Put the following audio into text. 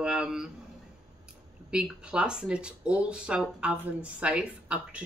big plus, and it's also oven safe up to